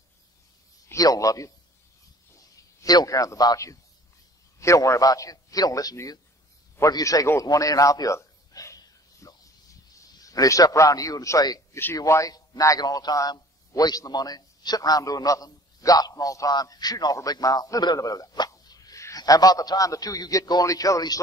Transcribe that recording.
He don't love you. He don't care nothing about you. He don't worry about you. He don't listen to you. Whatever you say goes one end and out the other. No. And they step around to you and say, you see your wife nagging all the time, wasting the money, sitting around doing nothing, gossiping all the time, shooting off her big mouth. Blah, blah, blah, blah. And about the time the two of you get going at each other, he